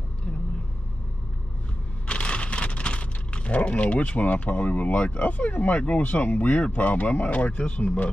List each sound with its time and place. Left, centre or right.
2.0 s speech: left